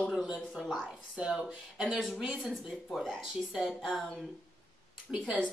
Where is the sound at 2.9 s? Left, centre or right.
Centre.